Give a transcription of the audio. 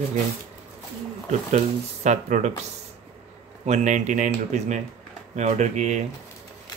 Total 7 products 199 rupees में मैं order किए।